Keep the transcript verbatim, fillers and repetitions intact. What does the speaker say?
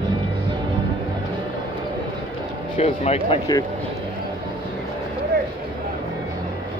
Cheers, mate. Thank you.